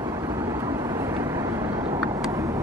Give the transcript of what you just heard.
(no speech)